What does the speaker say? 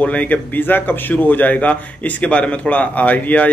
बोल रहे हैं कि वीज़ा कब शुरू हो जाएगा, इसके बारे में थोड़ा आइडिया।